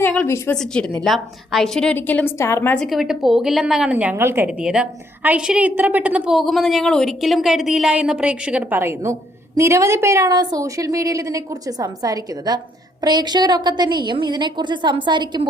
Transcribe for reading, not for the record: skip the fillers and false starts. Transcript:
ഞങ്ങൾ വിശ്വസിച്ചിരുന്നില്ല. ഐശ്വര്യ ഒരിക്കലും star magic വിട്ട് പോകില്ലെന്നാണ് ഞങ്ങൾ കരുതിയത്. ഐശ്വര്യ ഇത്ര പെട്ടെന്ന് പോകുമെന്ന് ഞങ്ങൾ ഒരിക്കലും കരുതിയില്ല എന്ന് പ്രേക്ഷകർ പറയുന്നു. നിരവധി പേരാണ് സോഷ്യൽ മീഡിയയിൽ ഇതിനെക്കുറിച്ച് സംസാരിക്കുന്നത്. പ്രേക്ഷകരൊക്കെ തന്നെയും ഇതിനെക്കുറിച്ച് സംസാരിക്കുമ്പോൾ.